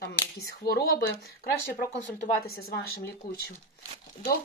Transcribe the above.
Там якісь хвороби. Краще проконсультуватися з вашим лікуючим.